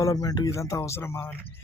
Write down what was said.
Development ఇదంతా అవసరమా అని.